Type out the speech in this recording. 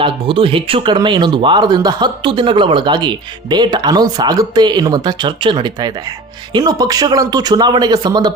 ಆಗಬಹುದು. ಹೆಚ್ಚು ಕಡಿಮೆ ಇನ್ನೊಂದು ವಾರದಿಂದ 10 ದಿನಗಳ ಒಳಗಾಗಿ ಡೇಟ್ ಅನೌನ್ಸ್ ಆಗುತ್ತೆ ಎನ್ನುವಂಥ ಚರ್ಚೆ ನಡೀತಾ ಇದೆ. ಇನ್ನು ಪಕ್ಷಗಳಂತೂ ಚುನಾವಣೆಗೆ ಸಂಬಂಧ.